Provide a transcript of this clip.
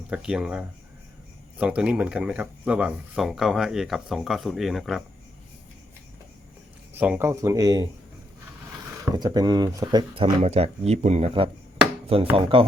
ตะเกียงว่า สองตัวนี้เหมือนกันไหมครับ ระหว่าง 295A กับ 290A นะครับ 290A จะเป็นสเปคทำมาจากญี่ปุ่นนะครับ ส่วน